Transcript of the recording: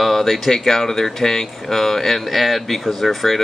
They take out of their tank and add because they're afraid